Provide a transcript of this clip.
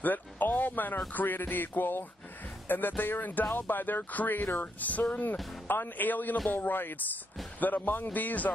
That all men are created equal, and that they are endowed by their Creator certain unalienable rights, that among these